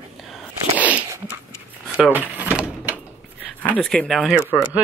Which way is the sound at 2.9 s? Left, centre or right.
Right.